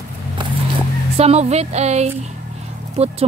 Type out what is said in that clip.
Some of it I put to